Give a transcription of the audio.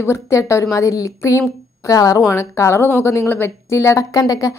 വൃത്തിയായിട്ട ഒരുമാതിരി cream കളറുമാണ്. Colour നോക്കുക നിങ്ങൾ, വെറ്റിലടക്കന്റെ ഒക്കെ.